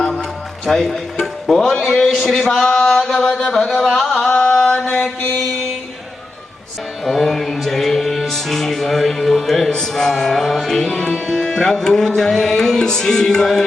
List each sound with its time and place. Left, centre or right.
0.6 s speech: centre
2.4 s chant: centre
3.8 s chant: centre
7.0 s music: centre